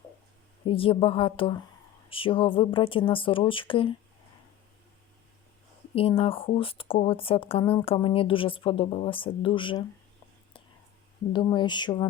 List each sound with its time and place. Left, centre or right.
0.6 s speech: centre
5.9 s speech: left
11.3 s speech: centre